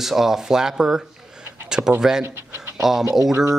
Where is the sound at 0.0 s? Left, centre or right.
Centre.